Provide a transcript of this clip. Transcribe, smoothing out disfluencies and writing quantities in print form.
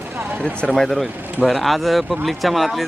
रीतसर मैदान होईल. बरं, आज पब्लिकच्या मनातली.